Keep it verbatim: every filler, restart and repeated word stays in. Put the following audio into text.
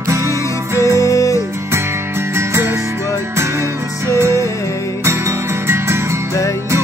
Faith, trust what you say, that.